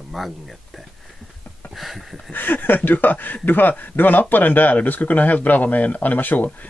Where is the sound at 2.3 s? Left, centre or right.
Left.